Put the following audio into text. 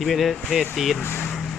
ที่ประเทศจีน